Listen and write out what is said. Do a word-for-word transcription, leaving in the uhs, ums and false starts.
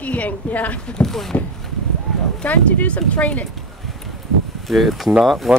Skiing, yeah. Time to do some training. Yeah, it's not one.